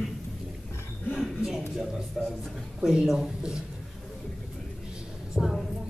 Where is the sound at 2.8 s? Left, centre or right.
Centre.